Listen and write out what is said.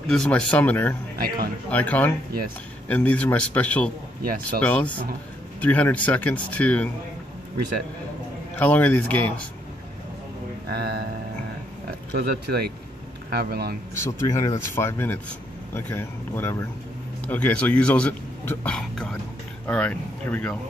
This is my summoner. Icon. Icon? Yes. And these are my special spells. 300 seconds to reset. How long are these games? It goes up to like however long. So 300, that's 5 minutes. Okay, whatever. Okay, so use those. Oh, God. All right, here we go.